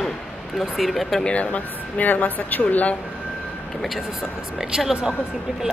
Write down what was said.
No sirve, pero mira nada más esa chula que me echa esos ojos. Me echa los ojos siempre que la